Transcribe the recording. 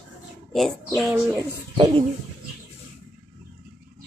His name is Teddy.